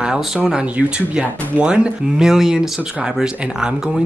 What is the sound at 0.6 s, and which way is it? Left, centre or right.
Speech, right.